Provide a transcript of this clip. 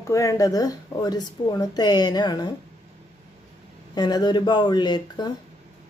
നമുക്ക് വേണ്ടത് ഒരു സ്പൂണ് തേനാണ്. ഞാനതൊരു ബൗളിലേക്ക്